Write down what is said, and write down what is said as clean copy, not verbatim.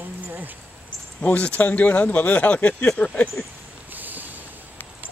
What was the tongue doing, huh? What the hell? Yeah, right.